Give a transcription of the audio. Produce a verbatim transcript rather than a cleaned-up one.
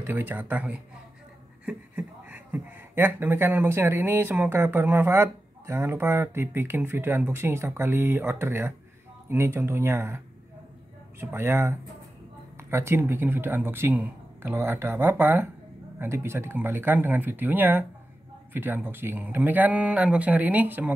Dewe jatah weh. Ya, demikian unboxing hari ini, semoga bermanfaat. Jangan lupa dibikin video unboxing setiap kali order ya. Ini contohnya supaya rajin bikin video unboxing. Kalau ada apa-apa nanti bisa dikembalikan dengan videonya, video unboxing. Demikian unboxing hari ini, semoga